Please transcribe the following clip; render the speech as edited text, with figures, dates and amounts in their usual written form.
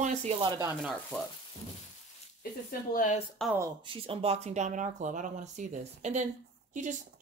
Want to see a lot of Diamond Art Club. It's as simple as, oh, she's unboxing Diamond Art Club. I don't want to see this. And then you just